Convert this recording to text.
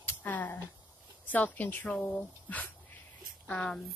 Self-control.